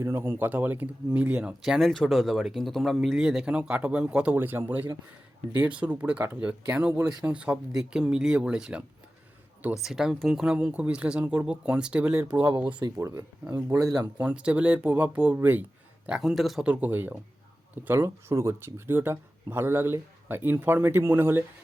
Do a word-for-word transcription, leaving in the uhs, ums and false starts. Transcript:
রকম কথা বলে, কিন্তু মিলিয়ে নাও। চ্যানেল ছোটো হতে পারে, কিন্তু তোমরা মিলিয়ে দেখে নাও। কাট অফে আমি কত বলেছিলাম? বলেছিলাম দেড়শোর উপরে কাট অফ যাবে। কেন বলেছিলাম? সব দেখে মিলিয়ে বলেছিলাম। তো সেটা আমি পুঙ্খানুপুঙ্খ বিশ্লেষণ করব। কনস্টেবলের প্রভাব অবশ্যই পড়বে, আমি বলে দিলাম কনস্টেবলের প্রভাব পড়বেই, এখন থেকে সতর্ক হয়ে যাও। তো চলো শুরু করছি। ভিডিওটা ভালো লাগলে বা ইনফরমেটিভ মনে হলে।